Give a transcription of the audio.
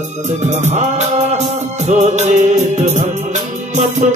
कहाँ सोचे जो हम।